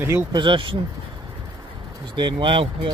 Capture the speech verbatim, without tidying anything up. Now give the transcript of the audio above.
The heel position, he's doing well.